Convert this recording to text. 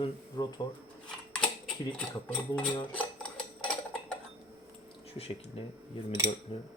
Rotor kilitli kapalı bulunuyor. Şu şekilde 24'lü.